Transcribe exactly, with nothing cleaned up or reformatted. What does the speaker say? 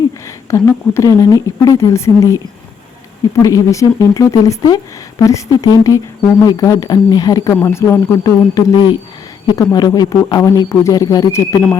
కన్న కూతురేనని ఇప్పుడే తెలిసింది. ఇప్పుడు ఈ విషయం ఇంట్లో తెలిస్తే పరిస్థితి ఏంటి? ఓ my God అని నిహారిక మనసులో అనుకుంటూ ఉంటుంది. ఇక మరోవైపు అవని పూజారి గారి చెప్పిన మాట.